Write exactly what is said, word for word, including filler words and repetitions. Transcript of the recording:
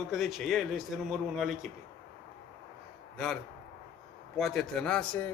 Că de ce? El este numărul unu al echipei. Dar poate Tănase.